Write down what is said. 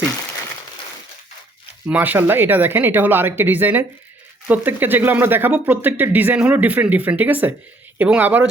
মাশাল্লাহ, এটা দেখেন, এটা হলো আরেকটা ডিজাইনের। প্রত্যেকটা যেগুলো আমরা দেখাবো প্রত্যেকটা ডিজাইন হলো ডিফারেন্ট ডিফারেন্ট, ঠিক আছে? এবং আবারও।